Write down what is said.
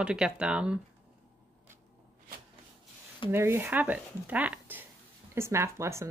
To get them. And there you have it. That is Math Lessons.